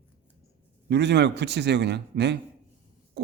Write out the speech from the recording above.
누르지 말고 붙이세요, 그냥. 네.